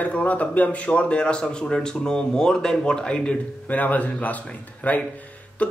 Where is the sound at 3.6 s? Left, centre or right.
Left.